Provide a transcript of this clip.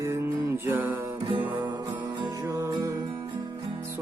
Mi majör.